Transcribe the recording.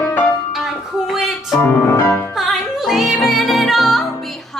I quit. I'm leaving it all behind.